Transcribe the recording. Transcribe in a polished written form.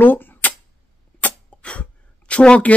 Lub tshuab kiag.